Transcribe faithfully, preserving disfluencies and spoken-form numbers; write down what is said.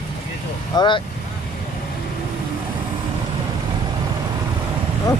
Alright.